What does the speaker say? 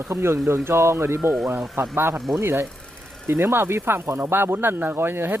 Không nhường đường cho người đi bộ phạt 3 phạt 4 gì đấy. Thì nếu mà vi phạm khoảng 3-4 lần là coi như hết.